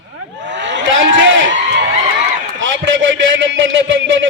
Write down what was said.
કામ છે? આપણે કોઈ બે નંબરનો ધંધો.